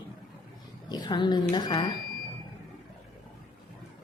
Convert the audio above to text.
อีกครั้งหนึ่งนะคะ